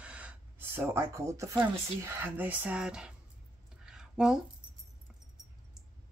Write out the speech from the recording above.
So I called the pharmacy and they said, well,